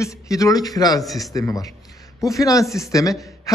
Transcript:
Hidrolik fren sistemi var. Bu fren sistemi